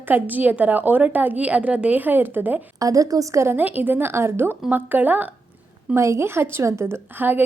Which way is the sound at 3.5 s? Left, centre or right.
Right.